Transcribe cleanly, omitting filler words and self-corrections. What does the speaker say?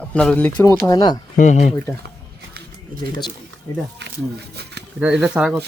আপনার লিচুর মতো হয় না? হুম হুম। ওইটা, এই যে এটা, এটা এটা চারা কত?